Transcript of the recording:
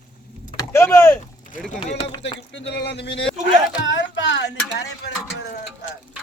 கிளம்பு. எடுக்க முடியாது. கொடுத்த கிஃப்ட்னு சொல்லலாம் அந்த மீன். தூக்குடா.